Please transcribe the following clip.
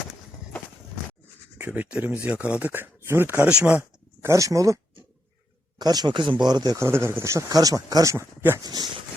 Köpeklerimizi yakaladık. Zümrüt karışma. Karışma oğlum. Karışma kızım, bu arada yakaladık arkadaşlar. Karışma, karışma. Gel.